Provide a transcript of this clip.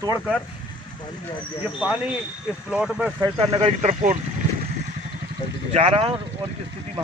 तोड़कर ये पानी इस प्लॉट में सरिता नगर की तरफ को जा रहा है और स्थिति।